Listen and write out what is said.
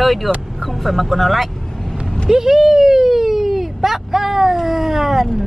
Chơi được, không phải mặc quần áo lạnh. Hi hi, Batman.